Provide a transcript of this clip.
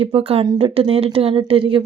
ഇപ്പോൾ കണ്ടിട്ട്, നേരിട്ട് കണ്ടിട്ട് എനിക്ക്.